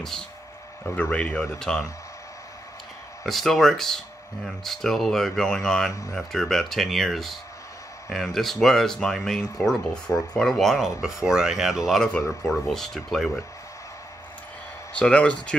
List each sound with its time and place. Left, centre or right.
0.8 s speech: left
1.6 s speech: centre
3.3 s speech: centre
12.0 s speech: centre
15.0 s speech: centre